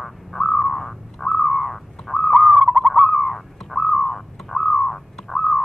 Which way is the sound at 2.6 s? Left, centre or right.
Centre.